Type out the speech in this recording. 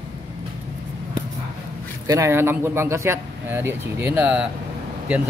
Cái này là 5 cuộn băng cassette, địa chỉ đến là Tiền.